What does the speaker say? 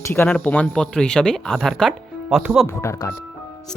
ঠিকানার প্রমাণপত্র হিসাবে আধার কার্ড অথবা ভোটার কার্ড।